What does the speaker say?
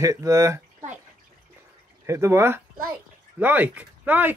Hit the like. Hit the what? Like. Like. Like.